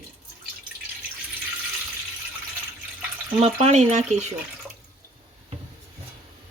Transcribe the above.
એમાં પાણી નાખીશું.